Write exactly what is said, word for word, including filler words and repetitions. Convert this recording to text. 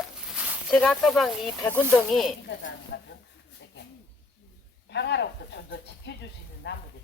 제가 아까 방 이 백운동이 이렇게 방아로부터 좀 더 지켜줄 수 있는 나무들.